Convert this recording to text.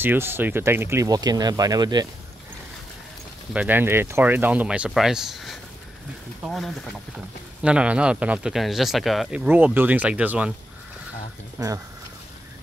Use, so you could technically walk in there, but I never did. But then they tore it down to my surprise. They tore down the Panopticon? No, not a Panopticon. It's just like a row of buildings like this one. Oh, okay. Yeah.